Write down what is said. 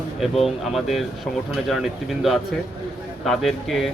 এবং আমাদের সংগঠনের যারা নেতৃবৃন্দ আছে তাদেরকে।